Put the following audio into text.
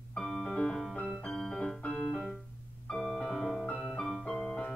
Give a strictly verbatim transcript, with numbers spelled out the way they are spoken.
(no speech)